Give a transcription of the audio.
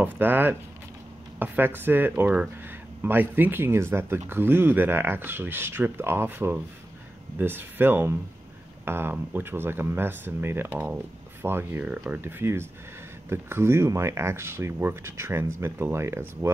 If that affects it, or my thinking is that the glue that I actually stripped off of this film, which was like a mess and made it all foggier or diffused, the glue might actually work to transmit the light as well.